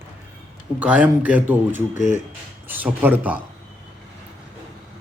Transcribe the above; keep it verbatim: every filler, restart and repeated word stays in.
હું કાયમ કહેતો હોઉં છું કે સફળતા.